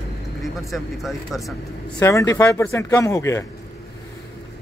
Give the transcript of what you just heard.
तकरीबन 75%। 75% कम हो गया है।